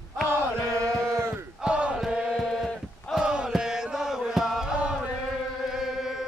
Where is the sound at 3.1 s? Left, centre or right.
Centre.